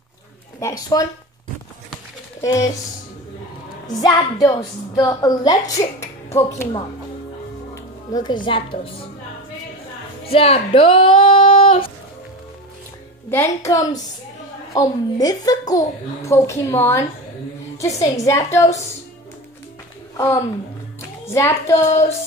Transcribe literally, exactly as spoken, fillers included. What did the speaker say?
Next one is Zapdos, the electric Pokemon. Look at Zapdos. Zapdos! Then comes a mythical Pokemon. Just saying Zapdos. Um, Zapdos.